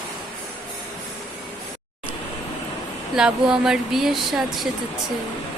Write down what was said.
লাবু আমার বিয়ের সাজ সেজেছে।